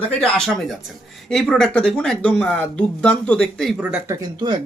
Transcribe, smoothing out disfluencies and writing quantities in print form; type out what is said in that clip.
এটা আসামে যাচ্ছেন। এই প্রোডাক্টটা দেখুন, একদম দুর্দান্ত দেখতে। এই প্রোডাক্টটা কিন্তু।